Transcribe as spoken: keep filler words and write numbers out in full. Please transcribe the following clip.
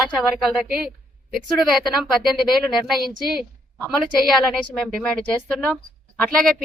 ASHA వర్కర్లకి fixed వేతనం పద్దెనిమిది వేలు నిర్ణయించి అమలు చేయాలనేసి మేము డిమాండ్ చేస్తున్నాం. అట్లాగే.